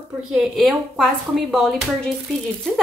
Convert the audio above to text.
Porque eu quase comi bola e perdi esse pedido. Vocês